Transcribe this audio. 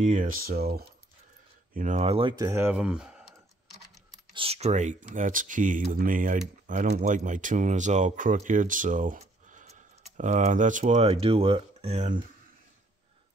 Years, so, you know, I like to have them straight. That's key with me. I don't like my tuners all crooked, so that's why I do it. And